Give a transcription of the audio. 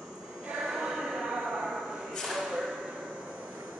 Careful on the dog box when you get over.